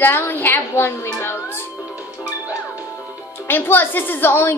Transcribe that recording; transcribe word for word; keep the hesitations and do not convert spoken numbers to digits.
I only have one remote. And plus, this is the only